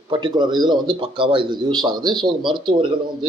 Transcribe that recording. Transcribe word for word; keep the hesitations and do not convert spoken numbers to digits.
Particular இதில் வந்து பக்காவாக இது யூஸ் ஆகுது. ஸோ மருத்துவர்களும் வந்து.